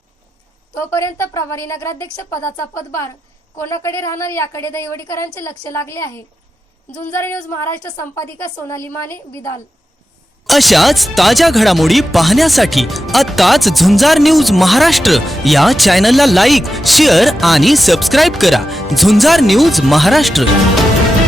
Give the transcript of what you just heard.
तोपर्यंत प्रभारी नगराध्यक्ष पदाचा पदभार कोणाकडे राहणार याकडे दहिवडीकरांचे लक्ष लागले आहे. झुंजार न्यूज महाराष्ट्र संपादिका सोनाली माने, बिदाल. अशाच ताज्या घडामोडी पाहण्यासाठी आत्ताच झुंजार न्यूज महाराष्ट्र या चॅनलला लाईक, शेअर आणि सबस्क्राईब करा. झुंजार न्यूज महाराष्ट्र.